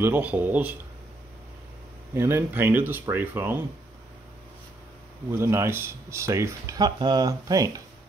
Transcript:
Little holes, and then painted the spray foam with a nice safe paint.